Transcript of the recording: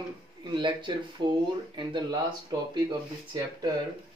In lecture 4 and the last topic of this chapter.